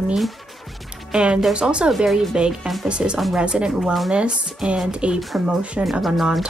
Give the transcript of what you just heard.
And there's also a very big emphasis on resident wellness and a promotion of a non